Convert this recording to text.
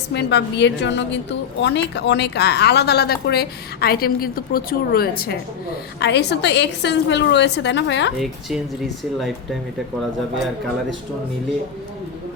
বা বিয়ের জন্য কিন্তু অনেক অনেক আলাদা আলাদা করে আইটেম কিন্তু প্রচুর রয়েছে। আর এসব তো এক্সচেঞ্জ ভ্যালু রয়েছে, তাই না ভাইয়া? Exchange, resale, life time এটা করা যাবে। আর কালার স্টোন নিলে।